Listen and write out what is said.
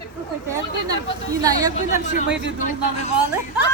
Слухайте, якби нам, Інна, якби нам ще ми віду наливали.